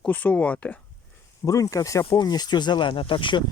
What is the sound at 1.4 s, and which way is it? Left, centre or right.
Speech, left.